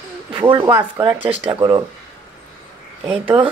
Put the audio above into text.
Full watch করার চেষ্টা করো। এই তো।